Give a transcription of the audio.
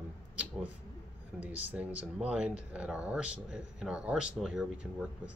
With these things in mind, in our arsenal here, we can work with